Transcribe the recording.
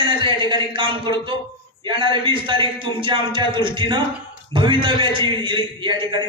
देण्याचं या ठिकाणी काम करतो. येणारे 20 तारीख तुमच्या आमच्या दृष्टीनं भवितव्याची या ठिकाणी.